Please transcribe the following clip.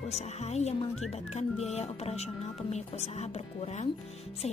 Usaha yang mengakibatkan biaya operasional pemilik usaha berkurang.